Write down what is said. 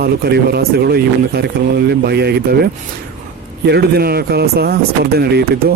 ಹಾಲು ಕರೆಯುವ ರಾಸುಗಳು ಈ ಒಂದು ಕಾರ್ಯಕ್ರಮದಲ್ಲಿ ಭಾಗಿಯಾಗಿದ್ದಾವೆ. 2 ದಿನಗಳ ಕಾಲ ಸಹ ಸ್ಪರ್ಧೆ ನಡೆಯುತ್ತಿದ್ದು.